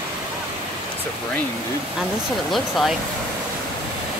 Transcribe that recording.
It's a brain, dude. And that's what it looks like.